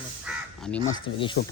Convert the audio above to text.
आणि मस्तपैकी शूट.